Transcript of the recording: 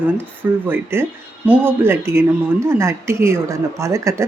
வந்து full white. Movable அட்டிகை நம்ம வந்து அந்த அட்டிகையோட அந்த பதக்கத்தை